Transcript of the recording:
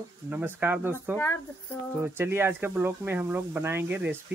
नमस्कार दोस्तों। तो चलिए आज के ब्लॉग में हम लोग बनाएंगे रेसिपी।